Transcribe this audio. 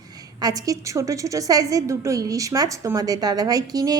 আজকে ছোট ছোট সাইজের দুটো ইলিশ মাছ তোমাদের দাদাভাই কিনে।